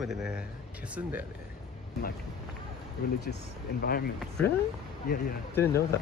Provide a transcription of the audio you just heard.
でね、消すんだよね。 Like religious environments. Really? Yeah. Didn't know that.